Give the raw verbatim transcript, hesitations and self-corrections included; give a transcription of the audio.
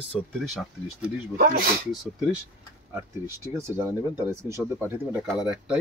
ছত্রিশ, আটত্রিশ, তিরিশ, বত্রিশ, তেত্রিশ, ছত্রিশ, আটত্রিশ, ঠিক আছে? যারা নেবেন তারা স্ক্রিনশট দিয়ে পাঠিয়ে দেবেন। এটা কালার একটাই।